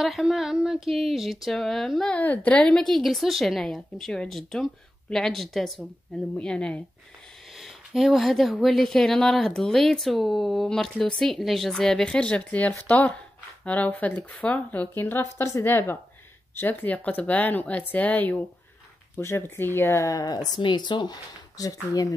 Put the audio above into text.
صراحة ما كيجي، ما الدراري ما كيجلسوش هنايا، كيمشيو عند جدهم ولا عند جداتهم، عند أمي انايا. ايوا هذا هو اللي كاين. أنا راه ضليت ومرت لوسي الله يجازيها بخير جابت لي الفطور، راه في هاد الكفة، ولكن راه فطرت دابا. جابت لي قطبان واتاي وجابت لي سميتو، جابت لي.